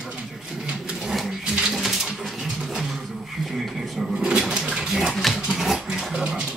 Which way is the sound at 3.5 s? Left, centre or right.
Centre.